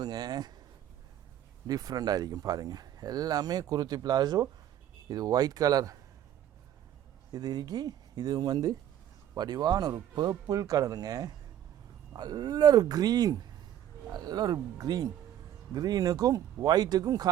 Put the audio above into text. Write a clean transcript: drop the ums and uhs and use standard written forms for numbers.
டிஃப்ரெண்ட்டாக இருக்கும் பாருங்கள். எல்லாமே குருத்தி பிளாசோ. இது ஒயிட் கலர் இது இருக்கு. இது வந்து வடிவான ஒரு பர்பிள் கலருங்க. நல்ல ஒரு க்ரீன், நல்ல ஒரு க்ரீன். க்ரீனுக்கும் ஒயிட்டுக்கும்.